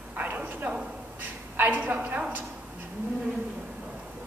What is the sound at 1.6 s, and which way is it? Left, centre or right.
Speech, right.